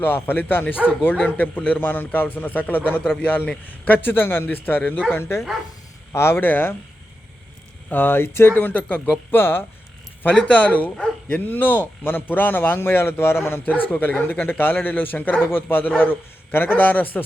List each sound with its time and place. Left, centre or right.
0.0 s a man's voice: left
5.1 s speech: left
6.3 s a man's voice: left
7.9 s a man's voice: left
10.2 s a man's voice: left
13.7 s a man's voice: left